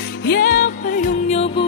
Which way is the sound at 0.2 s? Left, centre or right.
Left.